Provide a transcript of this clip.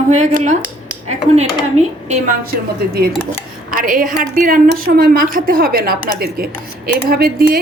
হয়ে গেল। এখন এটা আমি এই মাংসের মধ্যে দিয়ে দিব। আর এই হাড্ডি রান্নার সময় মাখাতে হবে না আপনাদেরকে, এভাবে দিয়ে।